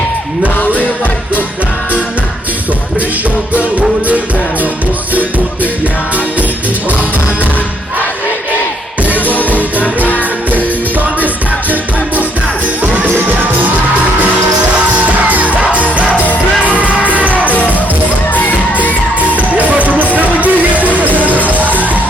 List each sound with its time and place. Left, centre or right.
3.8 s music: right
9.8 s music: left
14.8 s music: right
19.3 s music: right